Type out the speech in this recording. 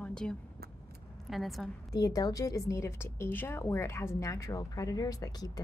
One, two, and this one. The adelgid is native to Asia, where it has natural predators that keep them